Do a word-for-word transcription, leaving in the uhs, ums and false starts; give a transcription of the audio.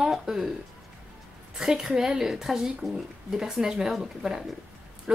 Euh, très cruel, tragique, où des personnages meurent, donc voilà, le,